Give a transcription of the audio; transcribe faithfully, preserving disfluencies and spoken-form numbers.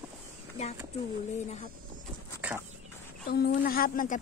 ดักอยู่เลยนะครับ ครับ ตรงนู้นนะครับมันจะ